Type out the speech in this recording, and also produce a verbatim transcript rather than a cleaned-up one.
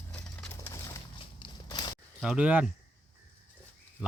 สาวเดือน